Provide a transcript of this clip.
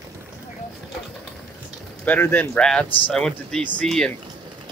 Better than rats. I went to DC and